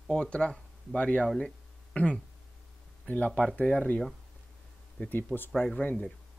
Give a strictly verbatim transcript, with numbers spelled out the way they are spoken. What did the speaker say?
Otra variable en la parte de arriba de tipo sprite render.